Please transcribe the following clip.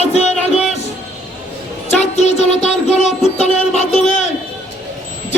5 August ছাত্র জনতার গণ অভ্যুত্থানের মাধ্যমে।